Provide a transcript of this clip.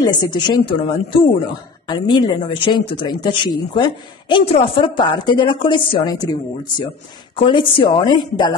1791 al 1935 entrò a far parte della collezione Trivulzio, collezione dalla